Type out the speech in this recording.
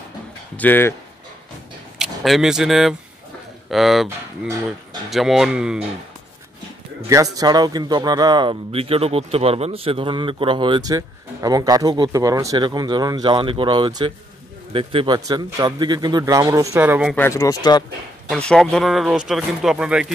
যে এই মেশিনে যেমন গ্যাস ছাড়াও কিন্তু আপনারা ব্রিকেটও করতে পারবেন, সে ধরনের করা হয়েছে, এবং কাঠও করতে পারবেন, সেরকম ধরনের জ্বালানি করা হয়েছে। দেখতেই পাচ্ছেন চারদিকে কিন্তু ড্রাম রোস্টার এবং প্যাচ রোস্টার, মানে সব ধরনের রোস্টার কিন্তু আপনারা একই।